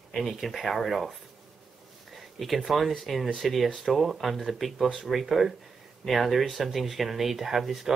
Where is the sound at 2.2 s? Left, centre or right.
Centre.